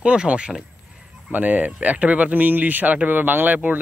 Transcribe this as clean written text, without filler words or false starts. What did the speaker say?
কোনো সমস্যা নেই। মানে একটা পেপার তুমি ইংলিশ আর একটা পেপার বাংলায় পড়লে।